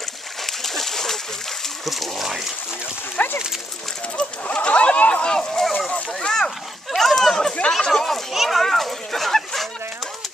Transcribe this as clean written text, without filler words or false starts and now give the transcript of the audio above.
Good boy. Roger.